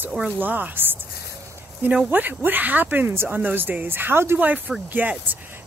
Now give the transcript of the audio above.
Or lost. You know, what happens on those days? How do I forget